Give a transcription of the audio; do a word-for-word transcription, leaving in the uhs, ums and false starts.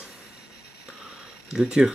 Для тех,